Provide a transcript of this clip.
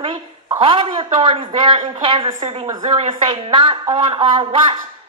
Call the authorities there in Kansas City, Missouri, and say, not on our watch.